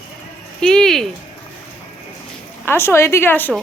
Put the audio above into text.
কি? আসো, এদিকে আসো।